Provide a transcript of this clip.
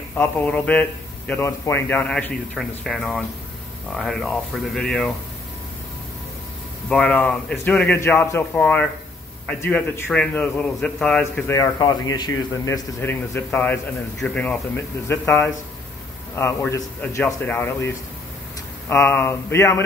up a little bit. The other one's pointing down. I actually need to turn this fan on. I had it off for the video. But it's doing a good job so far. I do have to trim those little zip ties because they are causing issues. The mist is hitting the zip ties and then it's dripping off the zip ties, or just adjust it out at least. But yeah, I'm gonna